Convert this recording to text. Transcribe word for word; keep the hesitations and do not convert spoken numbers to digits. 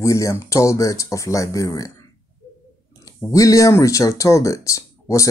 William Tolbert of Liberia. William Richard Tolbert was